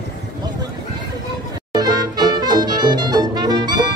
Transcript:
(no speech)